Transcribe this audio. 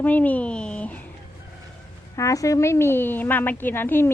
ไม่มี หาซื้อไม่มีมากินอันที่มี